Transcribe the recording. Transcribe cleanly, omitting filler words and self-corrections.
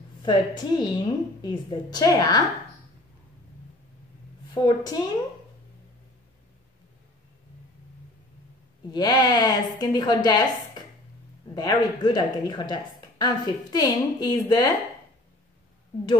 13 is the chair. 14. Yes, ¿quién dijo desk? Very good al que dijo desk. And 15 is the door.